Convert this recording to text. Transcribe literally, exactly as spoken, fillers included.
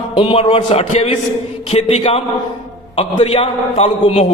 ઉંમર વર્ષ અઠ્યાવીસ, ખેતીકામ, અખ્તરિયા, તાલુકો મહુવા.